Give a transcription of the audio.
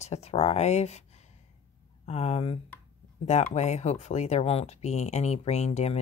To thrive. That way, hopefully, there won't be any brain damage.